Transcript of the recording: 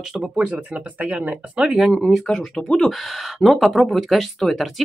Чтобы пользоваться на постоянной основе, я не скажу, что буду, но попробовать, конечно, стоит. Артикул.